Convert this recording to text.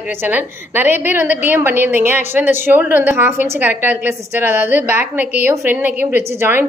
Channel. நிறைய பேர் வந்து டிஎம் பண்ணியிருந்தீங்க. ஆக்சுவலாக இந்த ஷோல்டர் வந்து ஹாஃப் இன்ச் கரெக்டாக இருக்குல்ல சிஸ்டர், அதாவது பேக் நெக்கையும் ஃப்ரண்ட் நெக்கையும் வச்சு ஜாயின்.